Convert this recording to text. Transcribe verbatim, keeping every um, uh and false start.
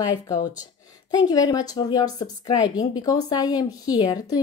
Life Coach. Thank you very much for your subscribing, because I am here to